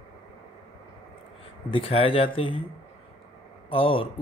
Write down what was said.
दिखाए जाते हैं और।